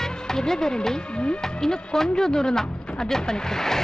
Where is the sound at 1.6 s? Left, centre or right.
Centre.